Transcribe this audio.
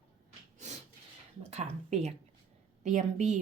มะขามเปียก เตรียมบี้